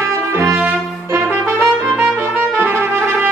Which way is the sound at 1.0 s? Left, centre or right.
Right.